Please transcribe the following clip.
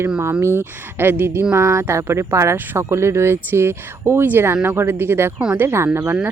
মামি, দিদিমা, তারপরে পাড়ার সকলে রয়েছে। ওই যে রান্নাঘরের দিকে দেখো আমাদের রান্নাবান্না।